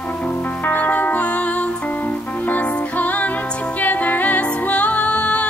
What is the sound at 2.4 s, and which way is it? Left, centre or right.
Music, left.